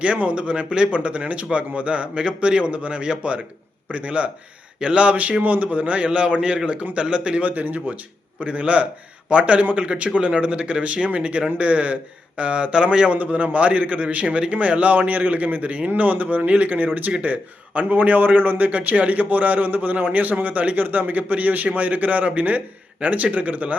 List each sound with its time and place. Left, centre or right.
0.0 s a man's voice: right
7.4 s a man's voice: right
13.1 s a man's voice: right